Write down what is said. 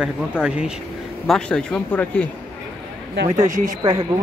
Pergunta a gente bastante. Vamos por aqui. Muita gente pergunta.